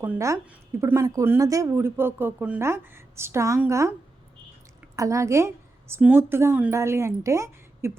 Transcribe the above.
ఇప్పుడు మనకు ఉన్నదే ఊడిపోకోకుండా స్ట్రాంగ్గా అలాగే స్మూత్గా ఉండాలి అంటే ఇప్పుడు.